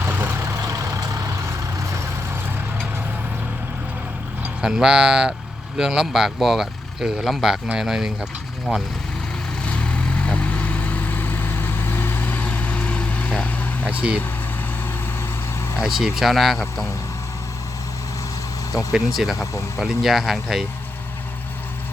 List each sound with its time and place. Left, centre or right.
0.0 s vehicle: right
0.6 s vehicle: right
4.6 s speech: centre
9.6 s vehicle: left
13.9 s speech: right
15.8 s speech: centre
18.9 s speech: centre
19.4 s speech: left
19.8 s speech: centre